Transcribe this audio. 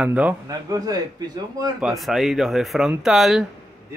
Una cosa es peso muerto. Pasahilos de frontal.